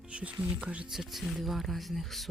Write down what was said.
Щось мені кажеться, це два різних.